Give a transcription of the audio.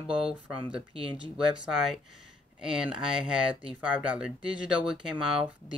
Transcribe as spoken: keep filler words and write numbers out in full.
From the P N G website, and I had the five dollar digital what came off. The